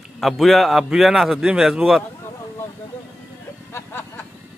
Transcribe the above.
Abbuya, abbuya nasor din Facebookot.